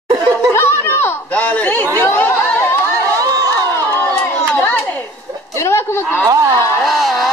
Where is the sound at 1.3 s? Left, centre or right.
Left.